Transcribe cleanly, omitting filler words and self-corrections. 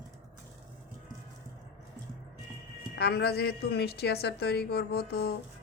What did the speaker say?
আমরা যেহেতু মিষ্টি আচার তৈরি করব, তো